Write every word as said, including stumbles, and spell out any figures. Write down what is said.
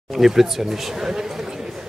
Ne, blitzt ja nicht.